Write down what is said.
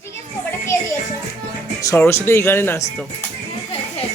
জিজ্ঞেস করবো এটা কে দিয়েছে। সরস্বতী এই গানে নাচতো।